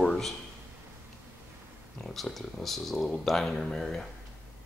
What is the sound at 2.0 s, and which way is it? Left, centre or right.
A man's voice, centre.